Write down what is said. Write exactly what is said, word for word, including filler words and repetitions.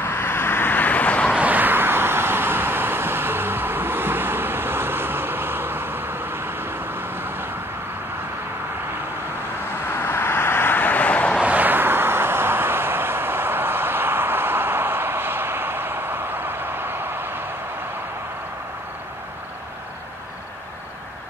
(no speech)